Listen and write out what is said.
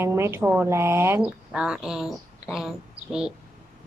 ไม้โทแล้ง ลอแอแรงลิ